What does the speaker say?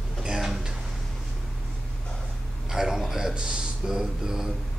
And I don't know, it's the